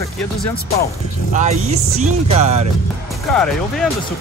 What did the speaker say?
Aqui é 200 pau. Aí sim, cara. Cara, eu vendo. Se o